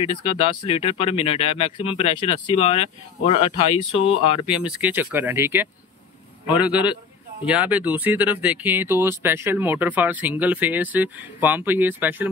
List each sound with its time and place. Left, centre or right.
0.0 s speech: left
4.5 s speech: centre